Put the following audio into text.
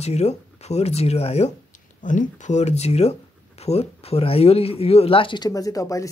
0 4 0 आयो अनि 4 0 4 4 आयो। यो लास्ट स्टेपमा चाहिँ तपाईँले।